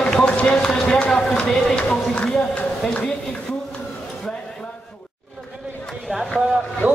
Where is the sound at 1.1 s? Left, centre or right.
Centre.